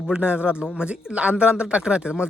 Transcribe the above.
बुलढाण्यात राहतो, म्हणजे अंतर अंतर ट्रॅक्टर राहते. मला.